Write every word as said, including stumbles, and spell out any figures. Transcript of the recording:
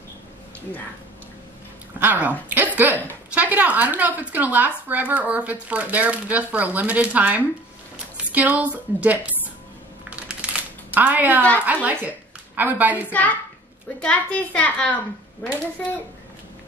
No. I don't know. It's good. Check it out. I don't know if it's gonna last forever or if it's for there just for a limited time. Skittles Dips. I uh, I like it. I would buy these got, again. We got these at, um, where was it?